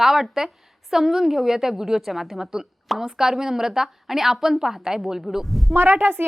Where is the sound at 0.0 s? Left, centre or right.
Centre.